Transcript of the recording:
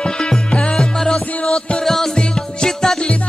مرا و تو راضی چی تکلیف.